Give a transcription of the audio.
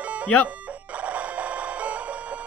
Yep.